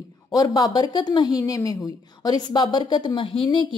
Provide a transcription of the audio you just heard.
और बाबरकत महीने में हुई और इस बाबरकत महीने की।